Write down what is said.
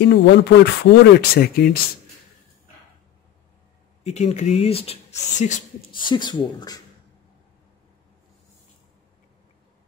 In 1.48 seconds it increased 6 volt.